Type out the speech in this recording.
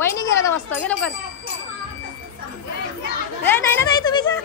वहिनी गेला तर मस्त, घे लवकर. ए, नाही ना ताई, तुम्ही जा.